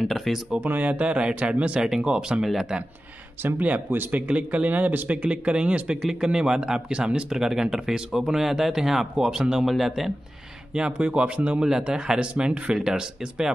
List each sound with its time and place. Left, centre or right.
0.1 s speech: centre
0.7 s speech: right
3.4 s speech: right
4.3 s speech: right
5.0 s speech: right
6.0 s speech: centre
10.7 s speech: right
11.6 s speech: centre